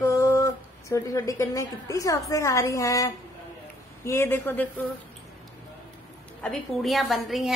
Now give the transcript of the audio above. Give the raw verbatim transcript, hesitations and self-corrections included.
तो छोटी छोटी कन्या कितनी शौक से खा रही हैं। ये देखो देखो, अभी पूड़ियां बन रही हैं।